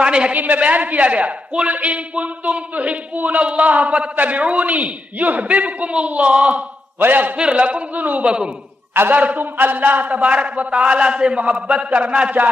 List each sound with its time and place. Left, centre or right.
0.0 s a sound: right
0.4 s a man's voice: right
7.0 s a man's voice: right
7.3 s a man's voice: right
9.1 s a man's voice: right